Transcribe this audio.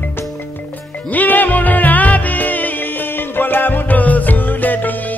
Ɲiŋ ne mu dulaa ti, n ko la mu doosu le ti.